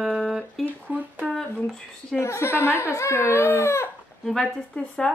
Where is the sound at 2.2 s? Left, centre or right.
Left.